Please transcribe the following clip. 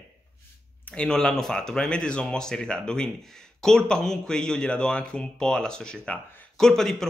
E non l'hanno fatto, probabilmente si sono mossi in ritardo, quindi colpa comunque io gliela do anche un po' alla società. Colpa di